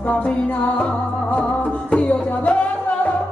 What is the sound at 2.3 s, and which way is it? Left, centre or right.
Music, left.